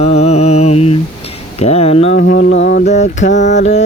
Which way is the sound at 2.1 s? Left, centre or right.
Left.